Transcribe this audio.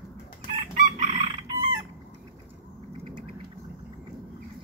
(no speech)